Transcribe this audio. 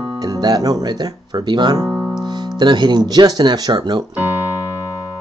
and that note right there for a B minor. Then I'm hitting just an F sharp note.